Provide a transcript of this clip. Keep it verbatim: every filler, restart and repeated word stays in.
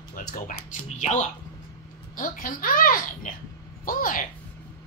Let's go back to yellow. Oh, come on! Four.